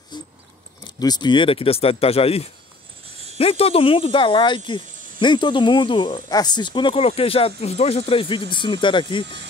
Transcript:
Do Espinheiro, aqui da cidade de Itajaí. Nem todo mundo dá like, nem todo mundo assiste. Quando eu coloquei já uns 2 ou 3 vídeos de cemitério aqui,